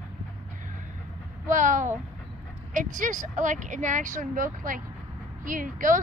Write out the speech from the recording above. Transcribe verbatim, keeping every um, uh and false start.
Well, it's just like an actual book. Like, you go.